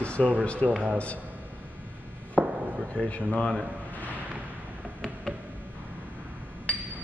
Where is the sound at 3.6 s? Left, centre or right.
Right.